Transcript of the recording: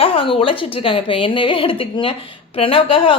அவங்க உழைச்சிட்டு இருக்காங்க. இப்போ என்னவே எடுத்துக்கோங்க, பிரணவுக்காக.